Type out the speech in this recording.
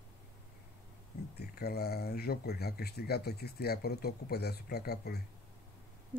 Uite, ca la jocuri, a câștigat o chestie, a apărut o cupă deasupra capului.